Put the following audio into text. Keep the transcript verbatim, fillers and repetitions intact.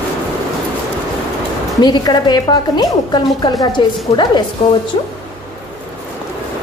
మీరు ఇక్కడ వేపాకుని ముక్కలు ముక్కలుగా చేసి కూడా వేసుకోవచ్చు.